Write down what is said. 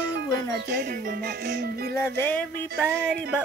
We're not dirty, we're not mean. We love everybody, but